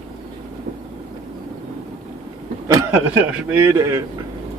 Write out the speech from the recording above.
Alter Schwede, ey.